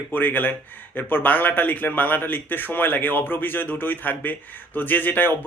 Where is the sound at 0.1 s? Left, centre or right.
Left.